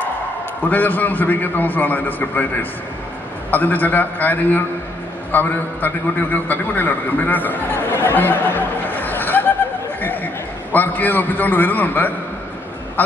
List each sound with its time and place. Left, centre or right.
0.7 s a man's voice: left
3.4 s a man's voice: left